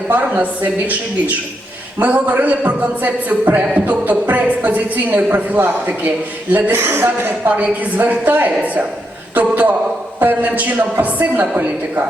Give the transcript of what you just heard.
Пар у нас все більше і більше. Ми говорили про концепцію ПРЕП, тобто преекспозиційної профілактики для дискордантних пар, які звертаються, тобто певним чином пасивна політика.